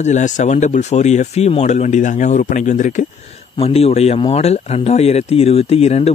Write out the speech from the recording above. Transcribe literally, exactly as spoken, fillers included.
இதில் seven double four F E model வண்டி தாங்க விற்பனைக்கு வந்திருக்கு. வண்டியுடைய மாடல் ரெண்டாயிரத்தி இருபத்தி இரண்டு.